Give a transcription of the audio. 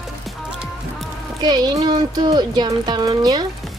Oke, ini untuk jam tangannya.